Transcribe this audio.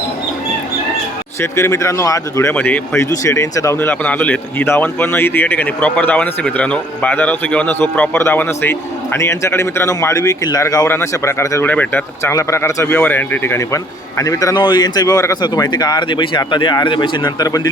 शेतकरी मित्रांनो, आज धुळ्यामध्ये फैजू शेठ यांच्या दावणीला आपण आलेलो आहेत. ही दावण पण इथे या ठिकाणी प्रॉपर दावण असते मित्रांनो. बाजार असो किंवा नसो, प्रॉपर दावण असते. आणि यांच्याकडे मित्रांनो माळवी, खिल्लार, गावरान अशा प्रकारच्या जोड्या भेटतात. चांगल्या प्रकारचा व्यवहार आहे या ठिकाणी पण. आणि मित्रांनो, यांचा व्यवहार कसा होतो माहिती का? अर्धे पैसे आता द्या, अर्धे पैसे नंतर पण दिले.